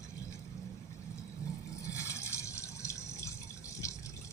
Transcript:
(no speech)